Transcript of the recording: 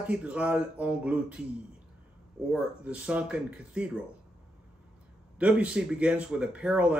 Cathédrale Engloutie, or the Sunken Cathedral. Debussy begins with a parallel